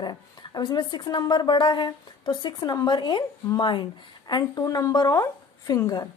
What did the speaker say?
है। अब इसमें 6 नंबर बड़ा है तो 6 number in mind and 2 number on finger.